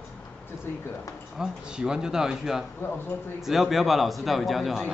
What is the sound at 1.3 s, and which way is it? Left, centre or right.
Speech, centre.